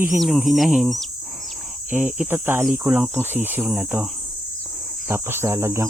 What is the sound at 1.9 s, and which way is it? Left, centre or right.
Speech, right.